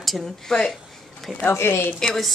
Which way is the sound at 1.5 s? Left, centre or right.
Left.